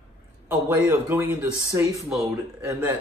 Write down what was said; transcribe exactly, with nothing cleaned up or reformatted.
A way of going into safe mode, and that.